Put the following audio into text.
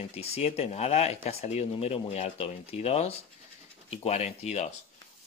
27, nada, es que ha salido un número muy alto, 22 y 42.